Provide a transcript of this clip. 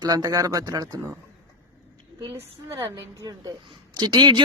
అంతగానో బతిలాడుతున్నావు. పిలుస్తుంది నన్ను ఇంట్లో ఉంటే. చిట్టి.